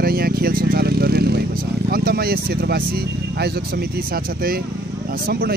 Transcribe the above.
यहाँ खेल सञ्चालन गरिरहनु भएको छ। अन्तमा यस क्षेत्रवासी आयोजक समिति साथसाथै सम्पूर्ण।